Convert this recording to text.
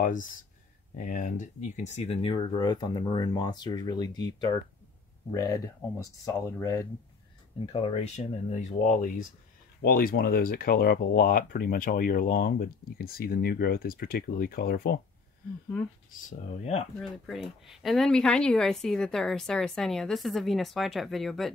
And you can see the newer growth on the Maroon Monsters, really deep, dark red, almost solid red in coloration. And these Wallies. Wally's one of those that color up a lot pretty much all year long, but you can see the new growth is particularly colorful. Mm-hmm. So, yeah. Really pretty. And then behind you, I see that there are Sarracenia. This is a Venus flytrap video, but